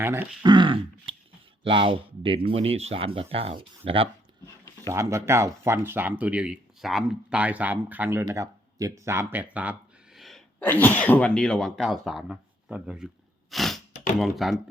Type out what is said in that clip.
นะ ลาวเด่นวันนี้3กับ9นะครับ3กับ9ฟัน3ตัวเดียวอีก3ตาย3ครั้งเลยนะครับ73 83วันนี้ระวัง93นะท่าน ระวังสาร